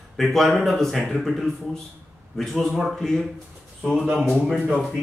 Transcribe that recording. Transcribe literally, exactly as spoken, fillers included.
Requirement of the centripetal force, which was not clear. So the movement of the